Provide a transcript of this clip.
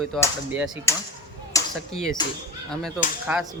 હોય તો આપણે બેસી પણ શકીએ છીએ. અમે તો ખાસ.